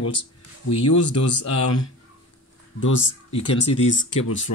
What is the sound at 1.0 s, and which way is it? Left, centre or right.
Speech, left.